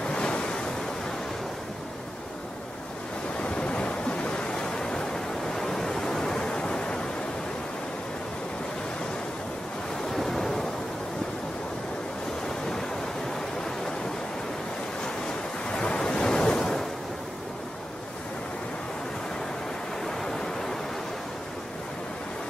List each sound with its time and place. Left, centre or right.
0.0 s waves: centre
3.3 s waves: left
10.1 s waves: centre
15.7 s waves: centre
20.0 s a sound: centre